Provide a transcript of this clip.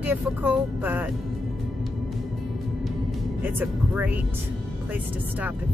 Difficult, but it's a great place to stop if